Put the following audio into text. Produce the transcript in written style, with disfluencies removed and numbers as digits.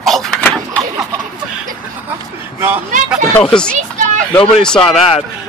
No. That was, nobody saw that.